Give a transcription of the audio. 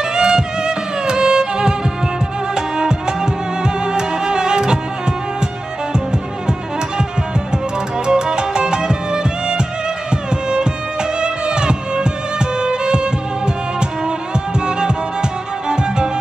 (no speech)